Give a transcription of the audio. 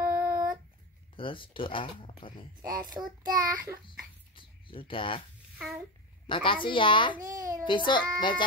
Terus doa apa nih? Ya sudah. Sudah. Makasih ya. Besok baca.